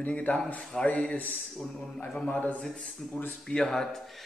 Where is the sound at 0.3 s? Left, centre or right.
Left.